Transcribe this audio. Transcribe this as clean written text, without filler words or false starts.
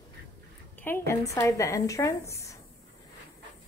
Okay, inside the entrance.